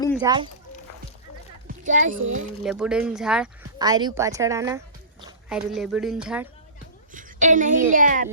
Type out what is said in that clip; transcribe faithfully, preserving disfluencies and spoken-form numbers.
ઝાડ. ક્યાં છે? લેબુડીનું ઝાડ આર્યું પાછળ આના, આર્યું લેબુડીનું ઝાડ. એ નહીં લે.